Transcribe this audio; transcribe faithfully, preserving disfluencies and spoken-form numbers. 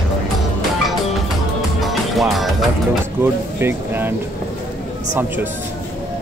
Wow, that looks good, big and sumptuous.